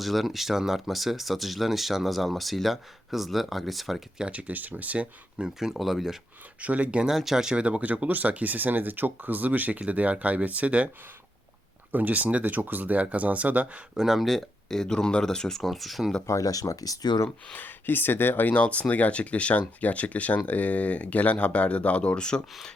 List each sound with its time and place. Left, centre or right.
0.0 s speech: centre
4.2 s speech: right
5.5 s speech: centre
6.6 s speech: right
7.1 s speech: centre
7.5 s speech: right
11.9 s speech: right
13.9 s speech: centre
16.2 s speech: left
17.6 s speech: left
18.5 s speech: left